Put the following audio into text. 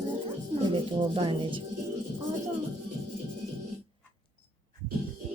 Evet oldu anneciğim. Oldu mu?